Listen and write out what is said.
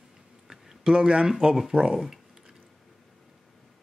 Program overflow.